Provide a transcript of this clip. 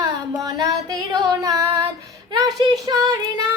বনাতের Nath, রাশীশ্বর।